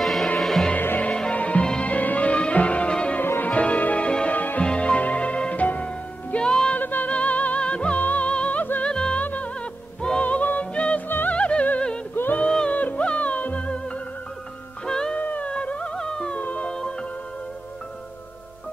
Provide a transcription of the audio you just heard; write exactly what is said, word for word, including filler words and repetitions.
Gəl mənə naz eləmə, oğlum gözlərin qurbanı hər an.